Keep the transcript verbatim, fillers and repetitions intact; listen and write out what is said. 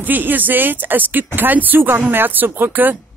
Wie ihr seht, es gibt keinen Zugang mehr zur Brücke.